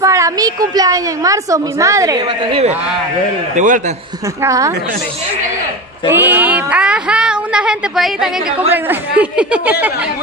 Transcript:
Para mi cumpleaños en marzo, mi madre. De vuelta. Ajá. Y, ajá, una gente por ahí también que cumple.